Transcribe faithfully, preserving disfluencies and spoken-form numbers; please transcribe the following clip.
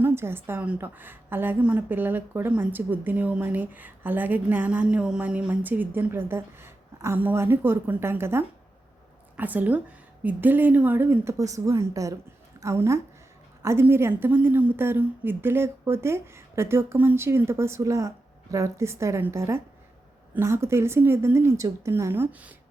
చేస్తూ ఉంటాం. అలాగే మన పిల్లలకు కూడా మంచి బుద్ధిని ఇవ్వమని, అలాగే జ్ఞానాన్ని ఇవ్వమని, మంచి విద్యను ప్రదా అమ్మవారిని కోరుకుంటాం కదా. అసలు విద్య లేనివాడు వింత పశువు అంటారు, అవునా? అది మీరు ఎంతమంది నమ్ముతారు? విద్య లేకపోతే ప్రతి ఒక్క మనిషి వింత పశువులా ప్రవర్తిస్తాడంటారా? నాకు తెలిసిన విధంగా నేను చెబుతున్నాను.